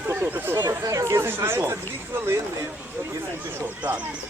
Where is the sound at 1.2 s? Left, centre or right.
Right.